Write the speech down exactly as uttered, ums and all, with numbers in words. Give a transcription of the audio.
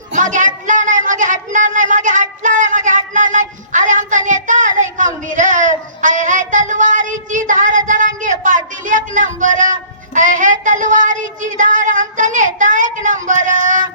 मागे हटणार नाही, मागे हटणार नाही, मागे हटणार नाही, मागे हटणार नाही. अरे आमचा नेता आलाय खंबीर. हाय हाय तलवारीची धार, जरांगे पाटील एक नंबर. हाय हाय तलवारीची धार, आमचा नेता एक नंबर.